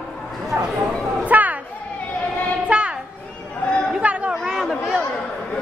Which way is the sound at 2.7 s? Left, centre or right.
Centre.